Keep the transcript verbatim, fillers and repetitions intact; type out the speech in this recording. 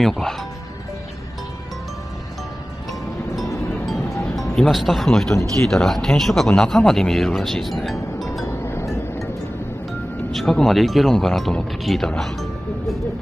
ようか。今スタッフの人に聞いたら、天守閣中まで見れるらしいですね。近くまで行けるんかなと思って聞いたら。